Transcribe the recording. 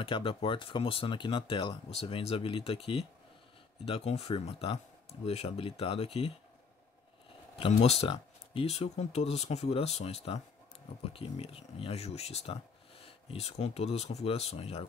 Que abre a porta, fica mostrando aqui na tela. Você vem, desabilita aqui e dá confirma, tá? Vou deixar habilitado aqui pra mostrar. Isso com todas as configurações, tá? Opa, aqui mesmo, em ajustes, tá? Isso com todas as configurações,